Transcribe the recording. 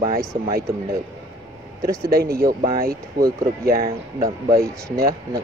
បាយសម័យទំនើប។ ទ្រឹស្ដីនយោបាយធ្វើគ្រប់យ៉ាងដើម្បីឈ្នះនិង